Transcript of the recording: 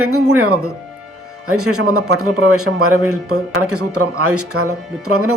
രംഗം കൂടിയാണത്. അതിനുശേഷം വന്ന പട്ടണപ്രവേശം, വരവേൽപ്പ്, ചാണക്യസൂത്രം, ആയുഷ്കാലം, മിത്രം, അങ്ങനെ.